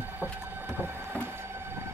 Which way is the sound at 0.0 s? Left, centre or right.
Right.